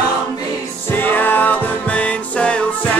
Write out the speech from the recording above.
See how the mainsail.